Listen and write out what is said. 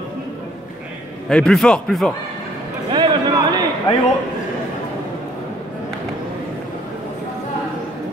Allez, plus fort, plus fort. Allez, gros.